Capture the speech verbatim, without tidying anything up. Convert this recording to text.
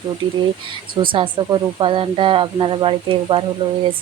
রুটির এই সুস্বাস্থ্যকর উপাদানটা আপনারা বাড়িতে একবার হলেও এই।